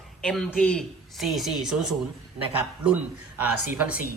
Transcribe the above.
MT 4400 นะครับ รุ่น